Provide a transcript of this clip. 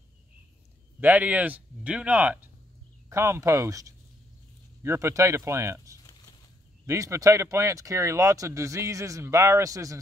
That is, do not compost your potato plants. These potato plants carry lots of diseases and viruses and